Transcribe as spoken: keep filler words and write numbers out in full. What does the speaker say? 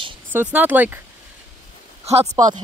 So it's not like hotspot.